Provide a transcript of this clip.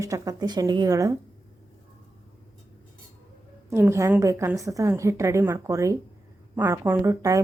ಆಕತಿ ಸಂಡ್ಗಿಗಳು. ನಿಮ್ಗೆ ಹೆಂಗೆ ಬೇಕು ಅನಿಸ್ತದೆ ಹಂಗೆ ಹಿಟ್ಟು ರೆಡಿ ಮಾಡ್ಕೊರಿ. ಮಾಡಿಕೊಂಡು ಟೈಮ್.